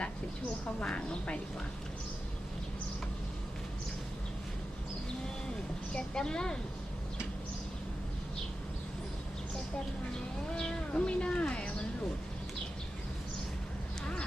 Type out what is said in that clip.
ดทิชชู่เข้าวางลงไปดีกว่า จะเต็มแล้ว จะเต็มแล้ว ก็ไม่ได้อะมันหลุด